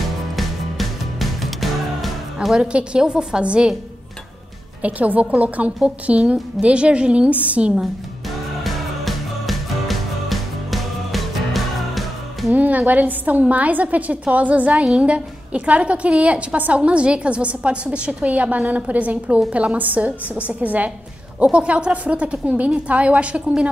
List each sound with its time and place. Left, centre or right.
0.4 s music: centre
2.5 s a woman's voice: centre
4.8 s a woman's voice: right
8.6 s music: centre
12.5 s a woman's voice: right